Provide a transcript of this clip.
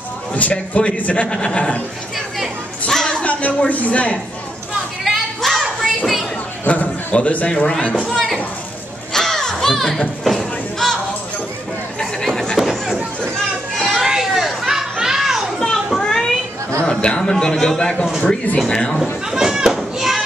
Check, please. She does not know where she's at. Come on, get her out of the corner, Breezy. Well, this ain't Ryan. Corner. Come on, Bree. Oh, Diamond gonna go back on Breezy now. Come on. Yeah.